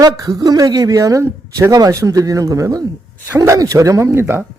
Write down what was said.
그 금액에 비하면 제가 말씀드리는 금액은 상당히 저렴합니다.